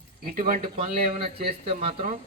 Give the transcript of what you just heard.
ఇటువంటి పనులు ఏమైనా చేస్తే మాత్రం.